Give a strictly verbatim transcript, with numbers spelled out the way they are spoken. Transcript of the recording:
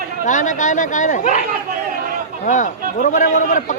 काय नाही, काय नाही, काय नाही. हा, बरोबर आहे, बरोबर आहे.